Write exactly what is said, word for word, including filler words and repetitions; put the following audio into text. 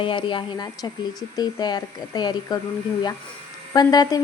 तयारी आहे ना चकलीची, ते तयार तयारी करून घेऊया. पंधरा ते.